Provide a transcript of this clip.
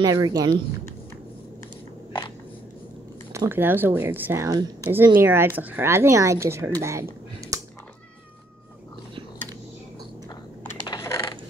Never again. Okay, that was a weird sound. Is it me or I just heard? I think I just heard that.